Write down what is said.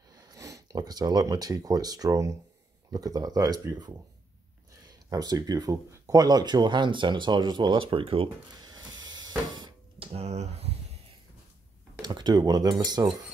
Like I said, I like my tea quite strong. Look at that. That is beautiful. Absolutely beautiful. Quite liked your hand sanitizer as well. That's pretty cool. I could do one of them myself.